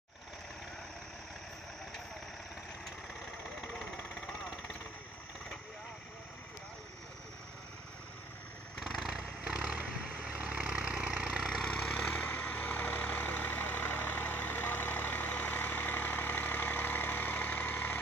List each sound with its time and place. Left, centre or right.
3.7 s vehicle: centre
8.8 s vehicle: centre
11.6 s vehicle: centre